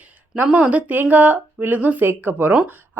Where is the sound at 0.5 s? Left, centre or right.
Right.